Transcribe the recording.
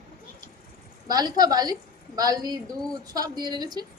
বালি খা, বালি বালি দুধ সব দিয়ে রেখেছি।